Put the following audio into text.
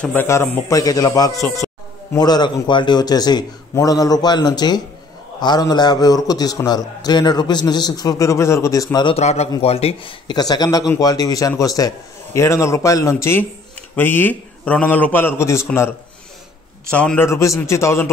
ప్రకారం 30 కేజీల బాక్సు. మూడో రకం క్వాలిటీ వచ్చేసి 300 రూపాయల నుంచి 650 వరకు తీసుకున్నారు. 300 రూపీస్ నుంచి 650 రూపీస్ వరకు తీసుకున్నారు థర్డ్ రకం క్వాలిటీ. ఇక సెకండ్ రకం క్వాలిటీ విషయానికి వస్తే 700 రూపాయల నుంచి 1200 రూపాయల వరకు తీసుకున్నారు. 700 రూపీస్ నుంచి 1200.